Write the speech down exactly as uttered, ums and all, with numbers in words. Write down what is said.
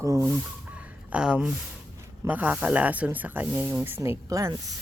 Kung um, makakalason sa kanya yung snake plants.